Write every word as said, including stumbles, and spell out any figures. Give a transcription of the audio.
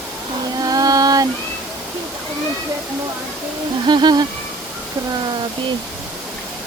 Ayan. Kita ko yung sweat mo, ate. Grabe.